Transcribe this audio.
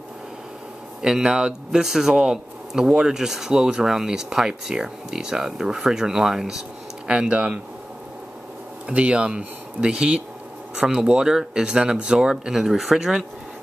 And now this is all, the water just flows around these pipes here, these the refrigerant lines, and the heat from the water is then absorbed into the refrigerant.